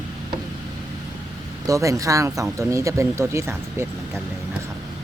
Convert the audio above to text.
ตัวแผ่นข้าง 2 ตัวนี้จะเป็นตัวที่ 31 เหมือนกันเลยนะครับ